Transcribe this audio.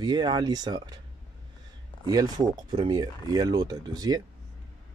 على اليسار، يا الفوق première يا اللوطة deuxième.